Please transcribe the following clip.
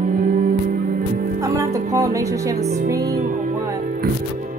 I'm gonna have to call and make sure she has a stream or what.